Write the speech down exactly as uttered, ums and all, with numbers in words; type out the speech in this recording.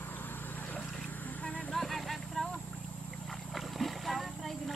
ខាងនេះដល់អាចអាចត្រូវចាត្រី។